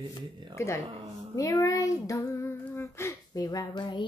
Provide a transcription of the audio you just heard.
Que dalle. Miraidon. Miraidon.